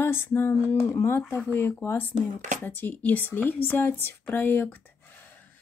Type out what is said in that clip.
Матовые, классные. Вот, кстати, если их взять в проект.